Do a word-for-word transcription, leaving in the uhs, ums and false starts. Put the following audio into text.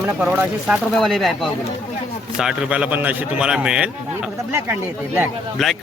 परवडा अशी साठ रुपयेवाले बी आहे पाव किलो. साठ रुपयाला पण अशी तुम्हाला मिळेल. ही फक्त ब्लॅक कांडी येते, ब्लॅक. ब्लॅक.